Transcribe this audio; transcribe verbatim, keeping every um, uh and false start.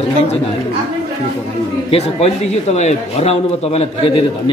के छ, कहिलेदेखि तपाईँ भर्ना आउनुभयो? तपाईँलाई धेरै धेरै धन्यवाद।